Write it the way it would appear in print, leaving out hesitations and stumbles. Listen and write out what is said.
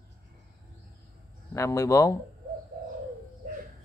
54.